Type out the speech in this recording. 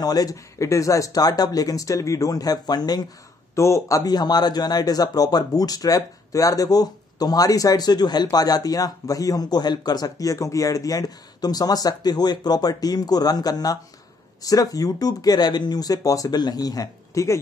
Knowledge it is a startup, लेकिन still we don't have funding. तो अभी हमारा जो है ना it is a proper bootstrap. तो यार देखो, तुम्हारी साइड से जो हेल्प आ जाती है ना वही हमको हेल्प कर सकती है, क्योंकि eight the and तुम समझ सकते हो एक प्रॉपर टीम को रन करना सिर्फ यूट्यूब के रेवेन्यू से पॉसिबल नहीं है, ठीक है।